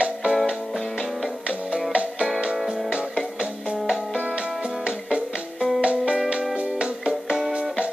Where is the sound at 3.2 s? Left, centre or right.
Centre.